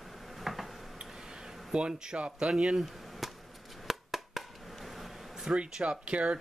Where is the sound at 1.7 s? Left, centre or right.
Right.